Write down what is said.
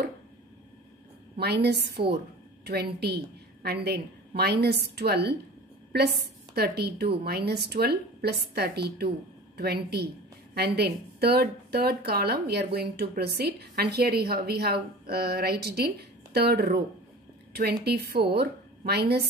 Minus 4, 20, and then minus 12 plus 32, minus 12 plus 32, 20. And then third column we are going to proceed, and here we have write it in third row, 24 minus